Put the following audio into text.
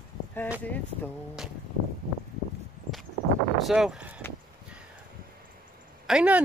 Has its thorn. So, I not